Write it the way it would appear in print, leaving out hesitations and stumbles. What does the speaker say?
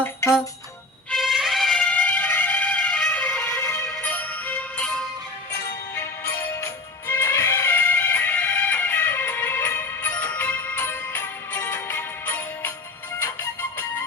Ha.